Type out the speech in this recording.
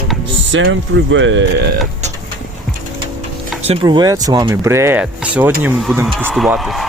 Всем привет! Всем привет, з вами Бред. І сьогодні ми будемо куштувати.